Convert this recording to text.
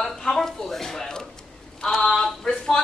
Powerful as well.